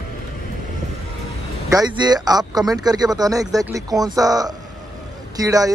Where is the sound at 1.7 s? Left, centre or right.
Centre.